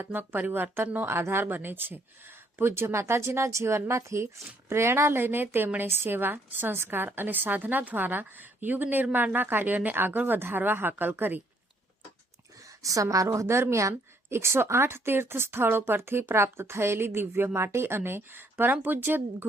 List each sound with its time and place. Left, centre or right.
0.0 s a woman's voice: right
12.8 s a woman's voice: right